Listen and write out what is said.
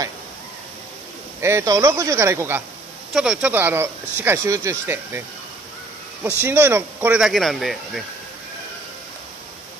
い。60からいこうか。ちょっとしっかり集中してね。もうしんどいのこれだけなんでね。